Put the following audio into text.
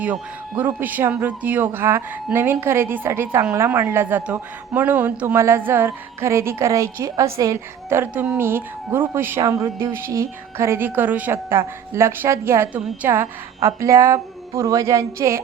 योग. गुरुपुष्यामृत योग हा नवीन खरेदीसाठी चांगला मानला जातो. म्हणून तुम्हाला जर खरेदी करायची असेल तर तुम्ही गुरुपुष्यामृत दिवशी खरेदी करू शकता. लक्षात घ्या, तुमच्या आपल्या पूर्वजांचे.